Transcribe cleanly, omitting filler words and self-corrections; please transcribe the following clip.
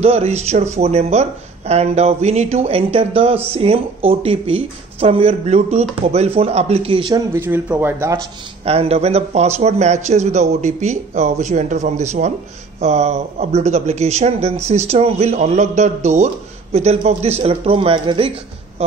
The registered phone number, and we need to enter the same OTP from your Bluetooth mobile phone application, which will provide that. And when the password matches with the OTP which you enter from this one a Bluetooth application, then system will unlock the door with help of this electromagnetic.